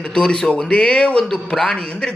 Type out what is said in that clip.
ತೋರಿಸುವ ಒಂದೇ ಒಂದು ಪ್ರಾಣಿ ಅಂದರೆ.